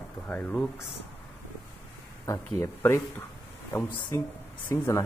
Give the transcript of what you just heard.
Hilux. Aqui é preto, é um cinza na